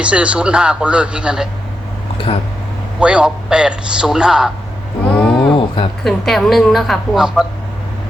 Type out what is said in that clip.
ซื้อ05ก็เลิกอีกนั่นแหละ ครับ หวยออก805 โอ้ครับ ขึ้นแต้มหนึ่งเนาะค่ะปู่ เอา